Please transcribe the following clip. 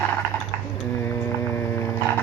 And